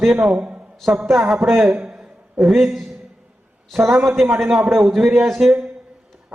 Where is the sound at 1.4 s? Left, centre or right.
Centre.